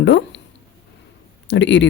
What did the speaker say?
ನೋಡಿ, ಈ ರೀತಿ.